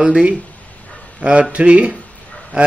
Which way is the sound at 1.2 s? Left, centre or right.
Right.